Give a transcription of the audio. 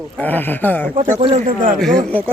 Kota ko lang ta.